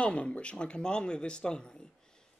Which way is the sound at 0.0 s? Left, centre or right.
Centre.